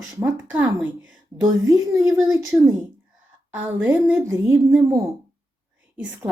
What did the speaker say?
Шматками до вільної величини, але не дрібнемо. І